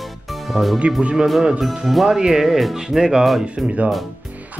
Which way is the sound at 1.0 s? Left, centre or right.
Right.